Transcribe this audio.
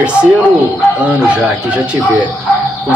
Terceiro ano já que já tiver.